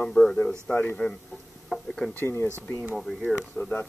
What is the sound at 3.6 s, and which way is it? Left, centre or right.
Speech, left.